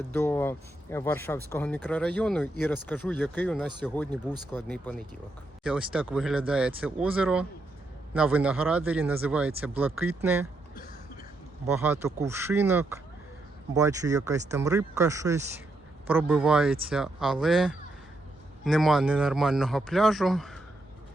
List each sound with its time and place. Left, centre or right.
0.1 s speech: centre
4.1 s speech: centre
11.6 s speech: centre